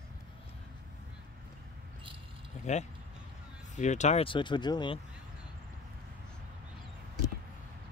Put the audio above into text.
Okay. If you're tired, switch with Julian.